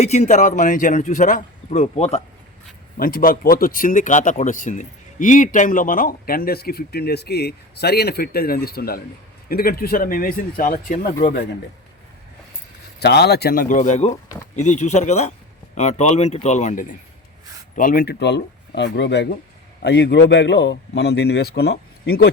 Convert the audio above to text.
వేసిన తర్వాత మనం ఏం చేయాలంటే చూసారా, ఇప్పుడు పూత మంచి బాగా పూత వచ్చింది, ఖాతా కూడా వచ్చింది. ఈ టైంలో మనం 10 డేస్కి 15 డేస్కి సరైన ఫెర్టిలైజర్ అందిస్తుండాలండి. ఎందుకంటే చూసారా, మేము వేసింది చాలా చిన్న గ్రో బ్యాగ్ అండి, చాలా చిన్న గ్రో బ్యాగు. ఇది చూసారు కదా, 12 x 12 అండి. ఇది 12 x 12 grow bag. ఈ గ్రో బ్యాగ్లో మనం దీన్ని వేసుకున్నాం. ఇంకో